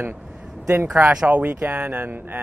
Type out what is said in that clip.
Didn't crash all weekend, and